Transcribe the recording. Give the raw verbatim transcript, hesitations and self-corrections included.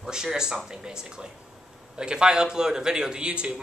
Or share something, basically. Like if I upload a video to YouTube,